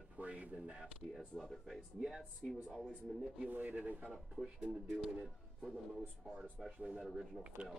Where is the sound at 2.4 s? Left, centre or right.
Centre.